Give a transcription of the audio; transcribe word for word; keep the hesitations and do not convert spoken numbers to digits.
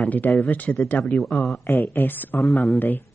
Handed over to the W R A S on Monday.